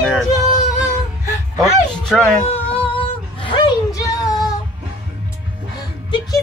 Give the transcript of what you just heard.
Here. Oh, she's trying. Angel. The kids.